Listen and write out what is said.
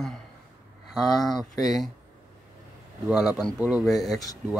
HV 280 WX2.